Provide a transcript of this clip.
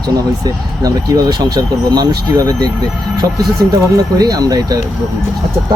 আলোচনা হয়েছে যে আমরা কিভাবে সংসার করব, মানুষ কিভাবে দেখবে, সব কিছু চিন্তা ভাবনা করেই আমরা এটা গ্রহণ করছি। আচ্ছা।